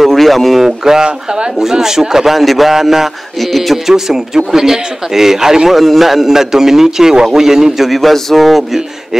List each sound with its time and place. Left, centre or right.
0.0 s a sound: centre
0.6 s a man's voice: centre
1.0 s speech: right
1.6 s a man's voice: centre
3.3 s speech: centre
3.7 s a man's voice: centre
5.7 s a man's voice: centre
7.9 s speech: centre